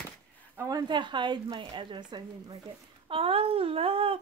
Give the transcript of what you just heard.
I wanted to hide my address, so I didn't write it. Oh, look!